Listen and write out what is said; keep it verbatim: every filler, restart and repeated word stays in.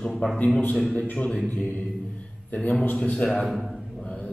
Compartimos el hecho de que teníamos que hacer algo.